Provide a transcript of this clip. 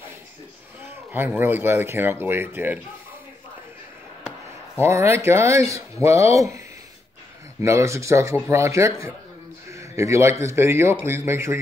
I'm really glad it came out the way it did. All right, guys. Well, another successful project. If you like this video, please make sure you